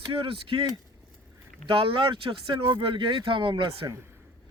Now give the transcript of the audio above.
İstiyoruz ki dallar çıksın, o bölgeyi tamamlasın.